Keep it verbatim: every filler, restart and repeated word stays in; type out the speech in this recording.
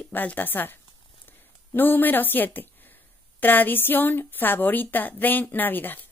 Baltasar. Número siete. Tradición favorita de Navidad.